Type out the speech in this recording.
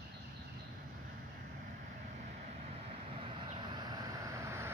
(no speech)